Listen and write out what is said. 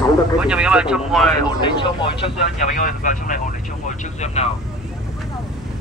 Vâng, nhà mình các bạn trong ngồi ổn định chỗ ngồi trước giúp em nhà mình ơi, vào trong này ổn định chỗ ngồi trước giúp em nào.